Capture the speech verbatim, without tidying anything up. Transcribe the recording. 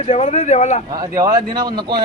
देवाला दे, देवाला. हा, देवाला दिना पण नको.